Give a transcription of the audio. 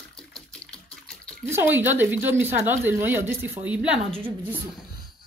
This one wey you don dey video me so I don dey learn your this thing for you. Be like na juju be this o.